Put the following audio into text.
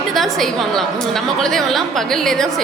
தான் செய்வாங்களாம். நம்ம குலதெய்வம்லாம் பகல்லே தான்.